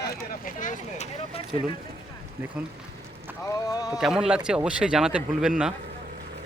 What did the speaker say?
চলুন দেখুন তো কেমন লাগছে, অবশ্যই জানাতে ভুলবেন না।